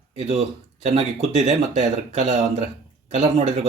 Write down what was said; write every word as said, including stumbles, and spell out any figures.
ಇದು ಚೆನ್ನಾಗಿ ಕುದ್ದಿದೆ ಮತ್ತು ಅದರ ಕಲ ಅಂದರೆ ಕಲರ್ ನೋಡಿದರೆ.